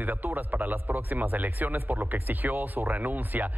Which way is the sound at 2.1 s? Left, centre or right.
Right.